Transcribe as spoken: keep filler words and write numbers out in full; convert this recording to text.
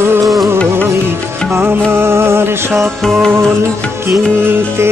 আমার স্বপন কিনতে।